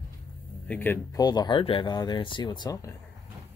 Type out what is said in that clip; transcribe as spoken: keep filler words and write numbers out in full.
We could pull the hard drive out of there and see what's on it.